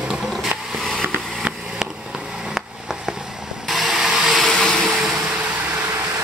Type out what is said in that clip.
(no speech)